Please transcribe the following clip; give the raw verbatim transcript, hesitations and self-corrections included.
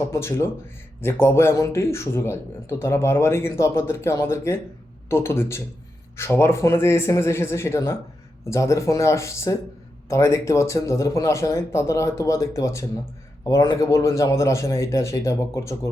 স্বপ্ন ছিল যে কবে এমনটি সুযোগ আসবে। তো তারা বারবারই কিন্তু আপনাদেরকে আমাদেরকে তথ্য দিচ্ছে। সবার ফোনে যে S M S এসেছে সেটা না, যাদের ফোনে আসছে তারাই দেখতে পাচ্ছেন, যাদের ফোনে আসে নাই তারা হয়তো বা দেখতে পাচ্ছেন না। আবার অনেকে বলবেন যে আমাদের আসে না, এটা সেটা বক্কর চক্কর।